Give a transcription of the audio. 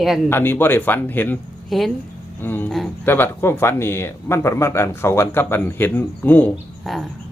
อันนี้บ่ได้ฝันเห็น เห็น แต่บัดความฝันนี่มันประมาณอันเข้ากันกับอันเห็นงู ค่ะ